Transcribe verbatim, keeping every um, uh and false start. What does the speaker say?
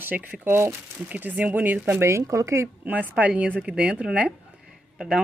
Achei que ficou um kitzinho bonito também. Coloquei umas palhinhas aqui dentro, né? Pra dar um